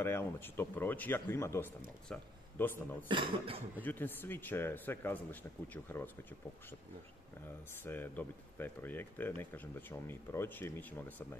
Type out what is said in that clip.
Realno da će to proći, iako ima dosta novca ima, međutim sve kazališne kuće u Hrvatskoj će pokušati se dobiti te projekte, ne kažem da ćemo mi proći, mi ćemo ga sad.